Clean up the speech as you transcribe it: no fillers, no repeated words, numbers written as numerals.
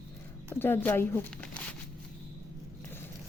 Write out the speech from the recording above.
যাই হোক।